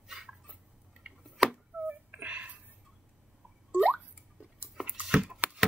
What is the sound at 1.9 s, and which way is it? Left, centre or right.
Whimper, right.